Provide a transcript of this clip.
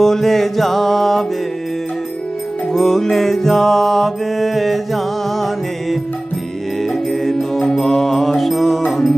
ভুলে যাবে, ভুলে যাবে জানে, দিয়ে গেল বসন্ত।